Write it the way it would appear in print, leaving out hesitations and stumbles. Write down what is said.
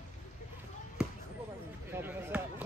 Helping us out.